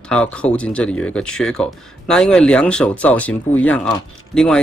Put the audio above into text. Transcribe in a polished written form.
它要扣进这里有一个缺口。那因为两手造型不一样啊，另外。